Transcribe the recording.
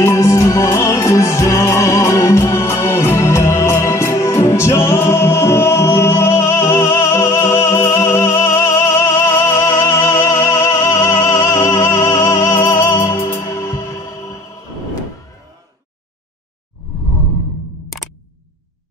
Ես չմարկուս ջանան։